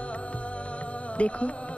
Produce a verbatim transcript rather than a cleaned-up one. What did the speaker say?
देखो।